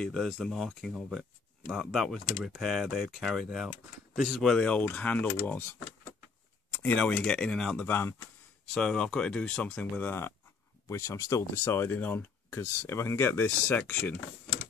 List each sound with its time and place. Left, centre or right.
0.0 s speech: centre
4.5 s speech: centre
7.8 s speech: left
8.6 s speech: centre; by 10.3 s left
10.9 s speech: left